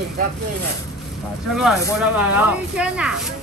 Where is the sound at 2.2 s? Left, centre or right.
Centre.